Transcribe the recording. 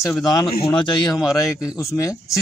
संविधान होना चाहिए हमारा एक उसमें।